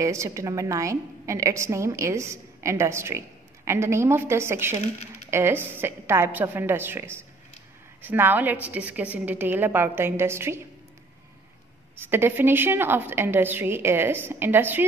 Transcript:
Is chapter number 9 and its name is Industry, and the name of this section is Types of Industries. So now let's discuss in detail about the industry. So the definition of the industry is, industry